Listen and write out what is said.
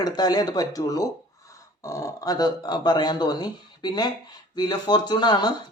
എടുത്താലേ അത് പറ്റുള്ളൂ. അത് പറയാൻ തോന്നി. പിന്നെ വീൽ ഓഫ് ഫോർച്യൂണാണ്.